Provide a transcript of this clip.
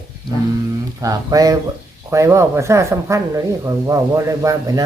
อืมครับ ข่อยเว้าประชาสัมพันธ์เนาะนี่ข่อยเว้าบ่ได้ว่าไป